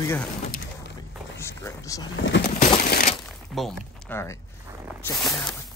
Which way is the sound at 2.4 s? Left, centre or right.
Left.